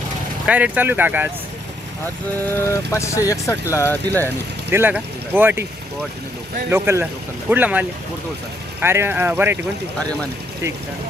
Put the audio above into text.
काय रेट चालू आहे काका आज? आज 561ला दिलाय आम्ही. दिला का? गुवाहाटी? गुवाहाटी लोकल. लोकलला. कुठला माल आहे? कुर्तोळचा. अरे, व्हरायटी कोणती? आर्यमाने. ठीक, चालेल.